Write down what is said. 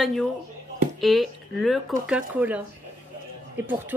Agneau et le Coca-Cola. Et pour toi?